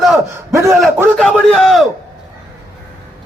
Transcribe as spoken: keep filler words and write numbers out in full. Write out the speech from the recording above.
விடுதலை கொடுக்க முடியும்.